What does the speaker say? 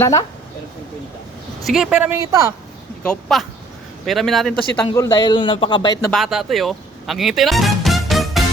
Wala na? Sige, peramin kita. Ikaw pa. Peramin natin to si Tanggol dahil napakabait na bata to, yo. Ang ngiti na.